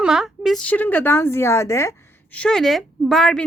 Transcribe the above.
Ama biz şırıngadan ziyade şöyle Barbie.